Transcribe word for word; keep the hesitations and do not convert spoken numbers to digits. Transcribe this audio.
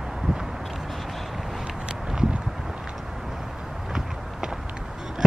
(no speech)